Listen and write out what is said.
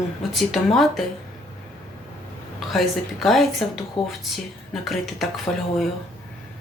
Оці томати, хай запікається в духовці, накрити так фольгою.